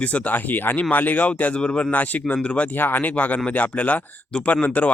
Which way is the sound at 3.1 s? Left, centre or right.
Left.